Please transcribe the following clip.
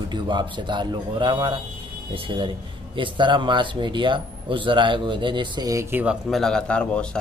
YouTube आपसे ताल्लुक़ हो रहा है हमारा इसके ज़रिए। इस तरह मास मीडिया उस ज़राए को कहते हैं जिससे एक ही वक्त में लगातार बहुत सारे।